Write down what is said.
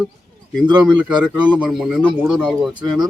ఇందిరమ్మ ఇల్లు కార్యక్రమంలో మనం మొన్న 3-4 వచ్చినాయి.